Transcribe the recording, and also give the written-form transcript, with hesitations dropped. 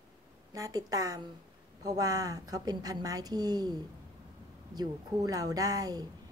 น่าติดตาม เพราะว่าเขาเป็นพันไม้ที่ อยู่คู่เราได้